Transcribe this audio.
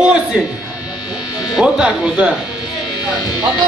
Осень. Вот так вот, да.